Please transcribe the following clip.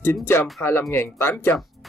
925.800.